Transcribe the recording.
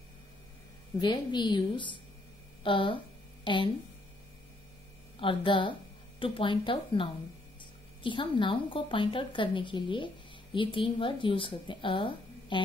Where we use a, an और the to point out noun, कि हम noun को पॉइंट आउट करने के लिए ये तीन वर्ड यूज होते हैं, अ,